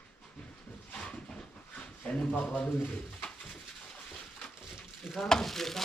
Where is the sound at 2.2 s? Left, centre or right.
Left.